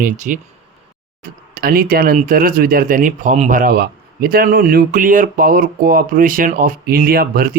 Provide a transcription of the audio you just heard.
यांची आणि त्यानंतरच विद्यार्थ्यांनी फॉर्म भरावा. मित्रांनो, Nuclear Power Corporation of India भरती.